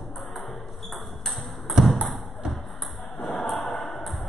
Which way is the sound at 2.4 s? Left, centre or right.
Right.